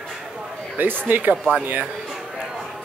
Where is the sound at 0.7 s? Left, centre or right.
Right.